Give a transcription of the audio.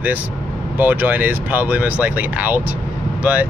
This ball joint is probably most likely out, but